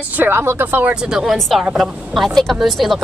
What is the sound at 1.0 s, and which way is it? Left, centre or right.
Speech, centre.